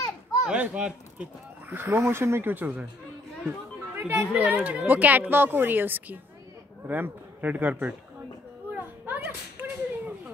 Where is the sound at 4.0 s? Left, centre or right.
Right.